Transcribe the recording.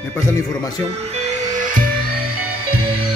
Me pasa la información.